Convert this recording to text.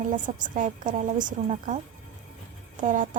Subscribe करायला विसरू नका. तर आता.